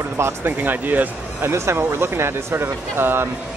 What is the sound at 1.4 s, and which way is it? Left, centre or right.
Speech, right.